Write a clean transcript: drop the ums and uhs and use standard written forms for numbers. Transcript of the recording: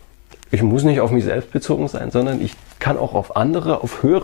Ich muss nicht auf mich selbst bezogen sein, sondern ich kann auch auf andere, auf höhere